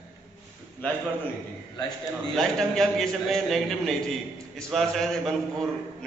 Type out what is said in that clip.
Last बार तो नहीं थी। लास्ट टाइम क्या बीएसएफ में नेगेटिव नहीं थी, इस बार शायद 14।